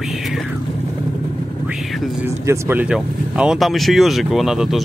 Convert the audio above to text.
Звездец полетел. А вон там еще ежик, его надо тоже.